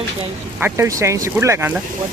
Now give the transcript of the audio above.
2880. कुठला आहे कांदा?